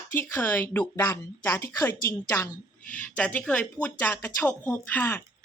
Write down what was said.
ที่เคยดุดัน จากที่เคยจริงจัง จากที่เคยพูดจากระโชกโฮกฮาก